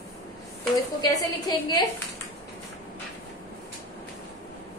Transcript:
तो इसको कैसे लिखेंगे?